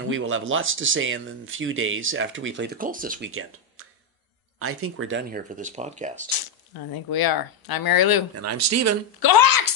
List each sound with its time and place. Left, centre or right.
0.1 s speech: right
6.9 s speech: left
8.4 s speech: right
9.2 s a woman's voice: left